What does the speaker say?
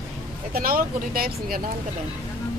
Eh, tanawa ko di dive sing ganahan ka daw.